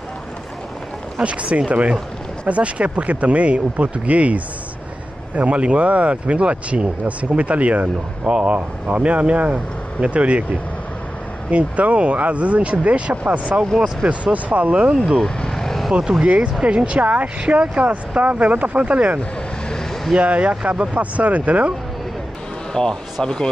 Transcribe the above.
Acho que sim também. Mas acho que é porque também o português é uma língua que vem do latim, assim como o italiano. Ó, ó, ó, minha teoria aqui. Então, às vezes a gente deixa passar algumas pessoas falando português porque a gente acha que ela está falando italiano. E aí acaba passando, entendeu? Ó, sabe como